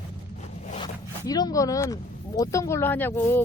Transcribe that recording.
이런 거는 어떤 걸로 하냐고.